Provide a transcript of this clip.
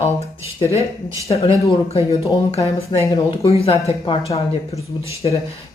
Aldık dişleri. Dişler öne doğru kayıyordu. Onun kaymasına engel olduk. O yüzden tek parça halinde yapıyoruz bu dişleri.